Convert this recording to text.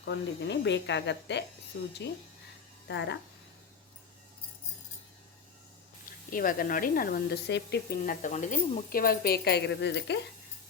ಕೊಂಡಿದ್ದೀನಿ, ಬೇಕಾಗತ್ತೆ ಸೂಜಿ ದಾರ. ಇವಾಗ ನೋಡಿ, ನಾನು ಒಂದು ಸೇಫ್ಟಿ ಪಿನ್ನ ತೊಗೊಂಡಿದ್ದೀನಿ. ಮುಖ್ಯವಾಗಿ ಬೇಕಾಗಿರೋದು ಇದಕ್ಕೆ.